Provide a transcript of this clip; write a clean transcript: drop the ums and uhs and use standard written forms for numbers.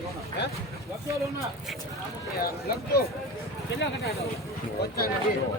લખજો. 50 2.